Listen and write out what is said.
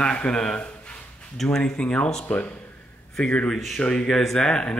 Not gonna do anything else, but figured we'd show you guys that. I